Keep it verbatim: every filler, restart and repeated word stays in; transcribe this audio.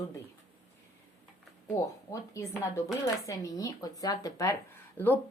Сюди. О, от і знадобилася мені оця тепер лопата.